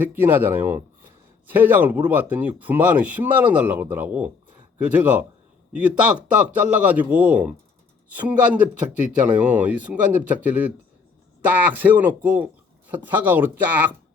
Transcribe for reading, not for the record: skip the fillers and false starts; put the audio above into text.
새끼나잖아요. 세 장을 물어봤더니 9만원, 10만원 달라고 하더라고. 그래서 제가 이게 딱딱 잘라가지고 순간접착제 있잖아요. 이 순간접착제를 딱 세워놓고 사각으로 쫙.